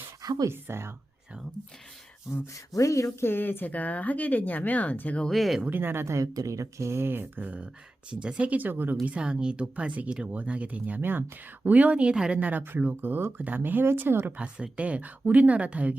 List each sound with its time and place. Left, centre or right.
0.5 s speech: right
2.3 s speech: left
5.3 s speech: centre
5.6 s speech: right
6.1 s speech: right
8.1 s speech: centre; by 9.0 s right
9.0 s speech: centre
12.4 s speech: right
14.3 s speech: centre